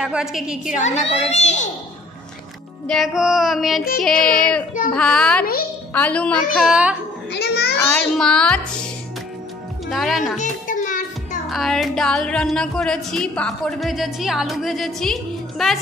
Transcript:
দেখো আজকে কি কি রান্না করেছি। দেখো আমি আজকে ভাত, আলু মাখা আর মাছ, দাঁড়া না, আর ডাল রান্না করেছি, পাঁপড় ভেজেছি, আলু ভেজেছি, ব্যাস।